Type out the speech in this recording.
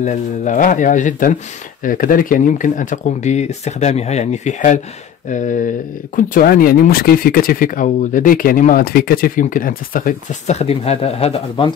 رائعة جدا. كذلك يعني يمكن أن تقوم باستخدامها يعني في حال كنت تعاني يعني مشكل في كتفك أو لديك يعني مرض في كتف، يمكن أن تستخدم هذا البند.